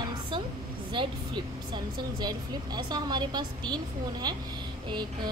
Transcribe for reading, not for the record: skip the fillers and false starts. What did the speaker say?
Samsung Z Flip, Samsung Z Flip। ऐसा हमारे पास तीन फ़ोन है। एक।